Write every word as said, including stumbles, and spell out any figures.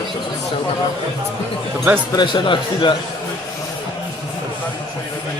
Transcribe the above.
Wesprę się na chwilę.